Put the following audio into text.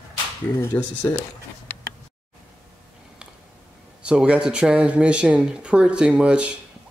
here in just a sec. So we got the transmission pretty much